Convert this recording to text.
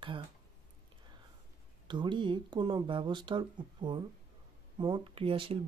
ধরি কোনো ব্যবস্থার উপর মোট ক্রিয়াশীল।